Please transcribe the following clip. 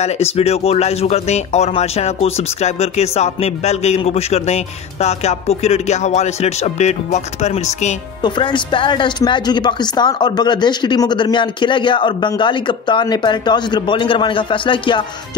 पहले इस वीडियो को लाइक जरूर कर दें और हमारे चैनल को सब्सक्राइब करके साथ में बेल के आइकन को पुश कर दें ताकि आपको क्रिकेट के हवाले से लेटेस्ट अपडेट वक्त पर मिल सकें। तो फ्रेंड्स, पहला टेस्ट मैच जो कि पाकिस्तान और बांग्लादेश की टीमों के दरमियान खेला गया और बंगाली कप्तान ने पहले टॉस जीतकर बॉलिंग करवाने का फैसला किया।